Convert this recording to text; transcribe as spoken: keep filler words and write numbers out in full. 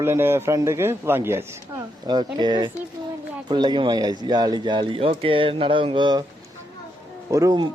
பிள்ளைங்க ஃப்ரெண்டுக்கு வாங்கியாச்சு. ஓகே, பிள்ளைக்கும் வாங்கியாச்சு. Jolly jolly. Okay, நடவுங்கோ. ஒரு.